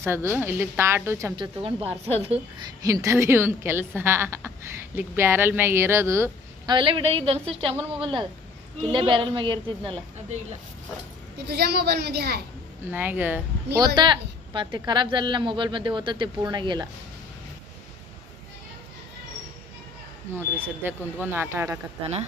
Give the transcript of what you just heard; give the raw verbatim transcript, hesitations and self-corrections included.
ಬಾರ್ಸೋದು, ಇಲ್ಲಿಗೆ ತಾಟು ಚಮಚ ತೊಗೊಂಡು ಬಾರ್ಸೋದು, ಇಂಥದ್ದು ಒಂದು ಕೆಲಸ. ಇಲ್ಲಿಗೆ ಬ್ಯಾರಲ್ ಮ್ಯಾಗ ಏರೋದು ಅವೆಲ್ಲ ಬಿಡ. ಇದು ಅನ್ಸಷ್ಟು ಅಮ್ಮನ ಮೊಬೈಲ್ದಾಗ ಇಲ್ಲೇ ಬ್ಯಾರಲ್ ಮ್ಯಾಗ ಏರ್ತಿದ್ನಲ್ಲ. ಅದೇ ಇಲ್ಲ. ते तुझ्या मोबाईल मध्ये आहे. ನಾಗ मी होता. बघितले. ते खराब झालेला मोबाईलमध्ये होतं, ते पूर्ण गेला. ನೋಡ್ರಿ, ಸದ್ಯ ಕುಂತ್ಕೊಂಡು ಆಟ ಆಡಕತ್ತಾನ.